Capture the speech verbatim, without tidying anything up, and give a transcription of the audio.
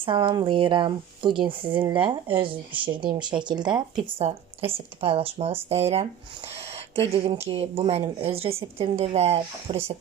Salamlayıram. Bugün sizinlə öz bişirdiyim şəkildə pizza resepti paylaşmaq istəyirəm. Qeyd edim ki, bu mənim öz reseptimdir və bu resept.